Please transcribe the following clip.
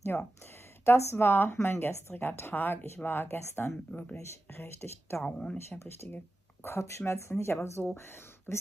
Ja, das war mein gestriger Tag. Ich war gestern wirklich richtig down. Ich habe richtige Kopfschmerzen, nicht, aber so, wisst